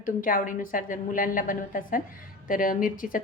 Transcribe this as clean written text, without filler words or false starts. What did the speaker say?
तुमच्या आवडीनुसार जर मुलांना बनवत असाल तर मिरचीचा.